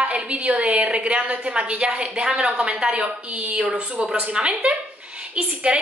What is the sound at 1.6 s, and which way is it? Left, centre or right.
A woman's voice, right.